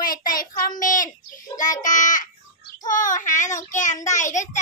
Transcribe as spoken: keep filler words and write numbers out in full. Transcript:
ไว้ใต้คอมเมนต์แล้วก็ โทรหาน้องแก้มได้ด้วยจ้ะ.